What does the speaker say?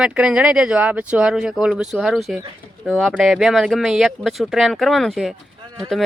Comment કરીને જણાવી દેજો, આ બચ્ચું સારું છે કે ઓલું બચ્ચું સારું છે. તો આપણે બેમાં ગમે એક બચ્ચું ટ્રેન કરવાનું છે. તો તમે.